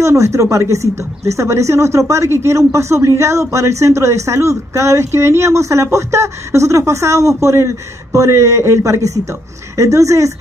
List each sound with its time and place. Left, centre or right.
0.0 s speech: right